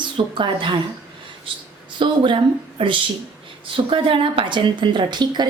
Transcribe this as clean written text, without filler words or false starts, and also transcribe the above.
સૂકા ધાણા, 100 ગ્રામ અળસી. સૂકા ધાણા પાચનતંત્ર ઠીક કરે.